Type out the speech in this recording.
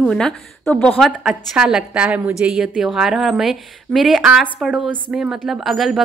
हूँ ना, तो बहुत अच्छा लगता है मुझे ये त्यौहार। और मैं मेरे आस पड़ोस में मतलब अगल।